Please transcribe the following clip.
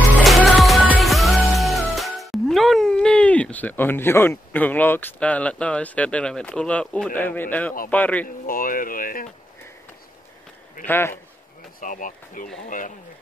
No niin, se on Jonttu Vlogs täällä taas ja tervetuloa uuteen videon pari. Häh?